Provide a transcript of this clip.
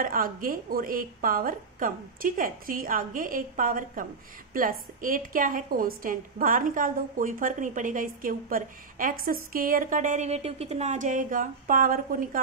आगे और एक पावर कम, ठीक है, 3 आगे एक पावर कम, प्लस 8 क्या है, कांस्टेंट, बाहर निकाल दो, कोई फर्क नहीं पड़ेगा इसके ऊपर। एक्स स्क्वायर का डेरिवेटिव कितना आ जाएगा, पावर को निकाल।